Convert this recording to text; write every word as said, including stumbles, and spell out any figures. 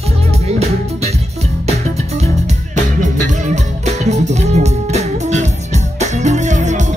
Amazing. Yo, you ready? This is the story of Here we go, y'all.